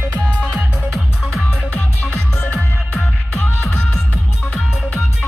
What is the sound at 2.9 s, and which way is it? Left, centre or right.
Music, centre.